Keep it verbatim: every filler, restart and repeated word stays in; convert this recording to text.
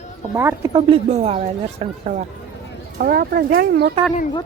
તો બહારથી પબ્લિક બહુ આવે દર્શન કરવા. હવે આપણે જઈ મોટાને.